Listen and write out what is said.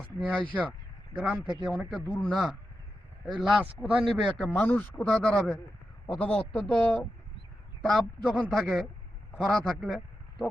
নিয়ে আইসা গ্রাম থেকে অনেকটা দূর না, এই লাশ কোথায় নেবে, একটা মানুষ কোথায় দাঁড়াবে? অথবা অত্যন্ত তাপ যখন থাকে, খরা থাকলে।